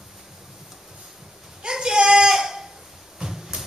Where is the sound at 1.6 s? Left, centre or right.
Right.